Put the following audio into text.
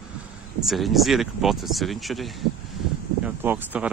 Ceriņa ziedi, ka botu ceriņš arī jau plaukst ārā.